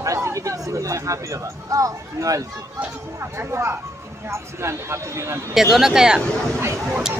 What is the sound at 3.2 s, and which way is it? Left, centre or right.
Speech, right.